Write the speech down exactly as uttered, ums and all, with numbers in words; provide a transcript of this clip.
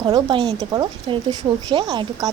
ঘরেও বানিয়ে নিতে পারো। সেটা একটু সর্ষে আর একটু।